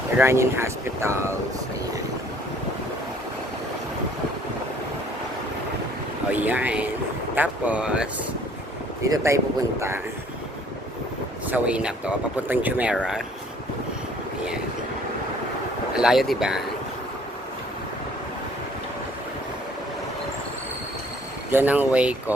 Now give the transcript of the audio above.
Iranian Hospitals. Ayan. O, yan. Tapos, dito tayo pupunta sa way na to, papuntang Jumeirah. Ayan. Ang layo, diba? Diyan ang way ko.